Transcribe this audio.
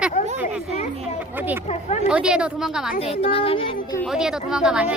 어디에도 도망가면 안 돼. 도망가면 안 돼. 어디에도 도망가면 안 돼.